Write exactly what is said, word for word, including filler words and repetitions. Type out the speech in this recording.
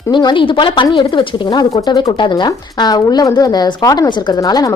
நீங்கள் வந்து இது போல பண்ணி எடுத்து வச்சுக்கிட்டீங்கன்னா அது கொட்டவே கொட்டாதுங்க. உள்ள வந்து அந்த காட்டன் வச்சிருக்கிறதுனால நம்ம.